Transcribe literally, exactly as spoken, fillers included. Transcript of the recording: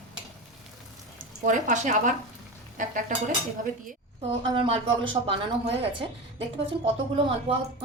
পরে পাশে আবার একটা একটা করে এভাবে দিয়ে। তো আমার মালপোয়াগুলো সব বানানো হয়ে গেছে। দেখতে পাচ্ছেন কতগুলো মালপোয়া।